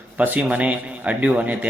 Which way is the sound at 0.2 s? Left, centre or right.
Right.